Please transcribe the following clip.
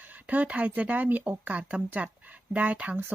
เทิดไทจะได้มีโอกาสกำจัดได้ทั้ง